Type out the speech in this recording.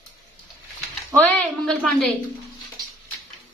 ओए मंगल पांडे।